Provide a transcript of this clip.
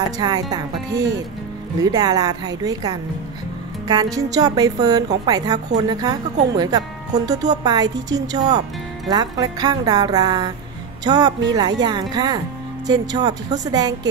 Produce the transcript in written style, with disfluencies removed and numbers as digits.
ชายต่างประเทศ หรือดาราไทยด้วยกัน การชื่นชอบใบเฟิร์นของไปทาคนนะคะ ก็คงเหมือนกับคนทั่วๆไปที่ชื่นชอบ รักและข้างดารา ชอบมีหลายอย่างค่ะ เช่นชอบที่เขาแสดงเก่ง